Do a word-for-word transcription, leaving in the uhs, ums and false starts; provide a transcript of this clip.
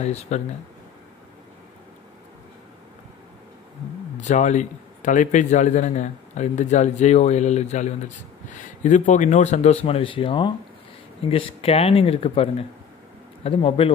பாருங்க, jolly தலைப்பே jolly தானேங்க. அது இந்த ஜாலி ஜேஓஎல்எல் ஜாலி வந்துடுச்சு. இது போக இன்னொரு சந்தோஷமான விஷயம், இங்கே ஸ்கேனிங் இருக்குது பாருங்கள். அது மொபைல்.